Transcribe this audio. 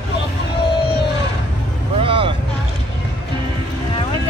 Bruh.